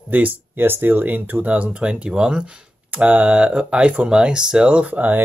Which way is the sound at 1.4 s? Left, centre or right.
Right.